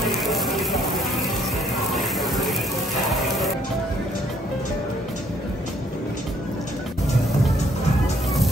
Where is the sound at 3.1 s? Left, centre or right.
Centre.